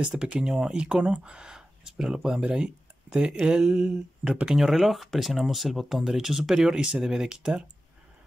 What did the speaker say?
Este pequeño icono, espero lo puedan ver ahí, del pequeño reloj. Presionamos el botón derecho superior y se debe de quitar.